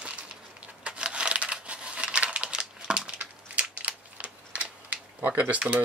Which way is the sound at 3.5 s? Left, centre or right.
Right.